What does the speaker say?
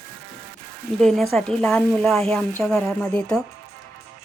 देण्यासाठी. लहान मुलं आहे आमच्या घरामध्ये तर.